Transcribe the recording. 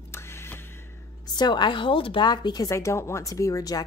So I hold back because I don't want to be rejected.